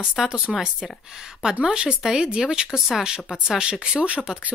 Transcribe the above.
Статус мастера. Под Машей стоит девочка Саша, под Сашей Ксюша, под Ксюшей.